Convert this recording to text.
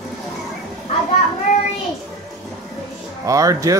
I got Murray. Our